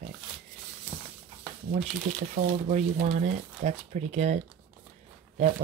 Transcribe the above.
Once you get the fold where you want it, that's pretty good. That